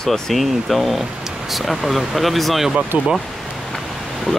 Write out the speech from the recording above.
Sou assim, então. Isso aí, rapaziada. Pega a visão aí, Ubatuba, ó.